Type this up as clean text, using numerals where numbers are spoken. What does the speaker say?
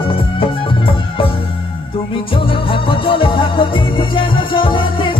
তুমি জ্বলে থাকো, জ্বলে থাকো, দীপ যেন জ্বলে।